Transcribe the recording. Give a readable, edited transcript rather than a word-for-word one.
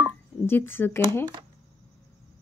जीत चुके हैं।